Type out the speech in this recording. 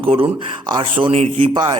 করুন। আর শনির কৃপায়।